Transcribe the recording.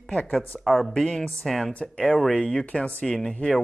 Packets are being sent every, you can see in here,